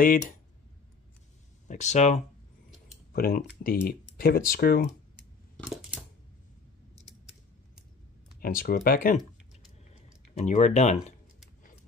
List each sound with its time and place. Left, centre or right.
0.0 s speech: left
1.7 s speech: left
3.1 s speech: left
8.4 s speech: left
9.2 s a sound: centre
10.3 s speech: left